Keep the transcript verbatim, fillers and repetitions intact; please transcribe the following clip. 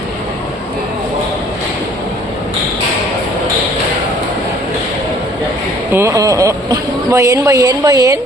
อืออืออือบ่เห็นบ่เห็นบ่เห็น.